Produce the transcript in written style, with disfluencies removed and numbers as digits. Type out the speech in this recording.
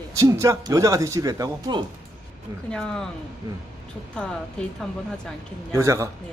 진짜? 여자가 대시를 했다고? 그럼. 그냥 좋다, 데이트 한번 하지 않겠냐. 여자가? 네.